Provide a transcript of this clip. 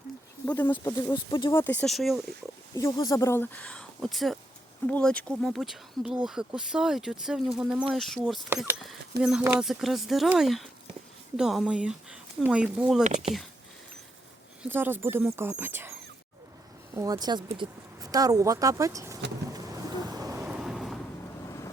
Будемо сподіватися, що його забрали. Оце булочку, мабуть, блохи кусають, оце в нього немає шорстки. Він глазик роздирає. Да, мої булочки. Зараз будемо капати. От, зараз буде второго капать.